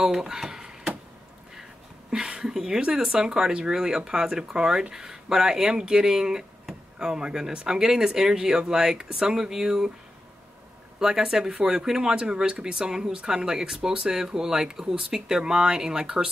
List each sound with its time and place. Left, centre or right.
0.0 s a sound: centre
2.2 s speech: right
11.0 s speech: centre